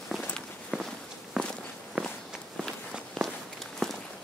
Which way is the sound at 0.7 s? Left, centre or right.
Centre.